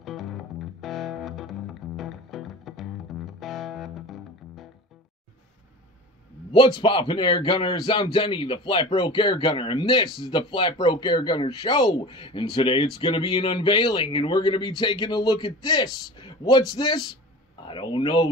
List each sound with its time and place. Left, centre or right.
0.0 s music: centre
6.6 s a man's voice: centre